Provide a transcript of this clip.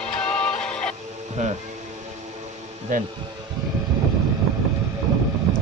হ্যাঁ, দেন।